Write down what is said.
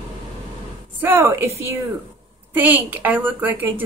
So if you think I look like I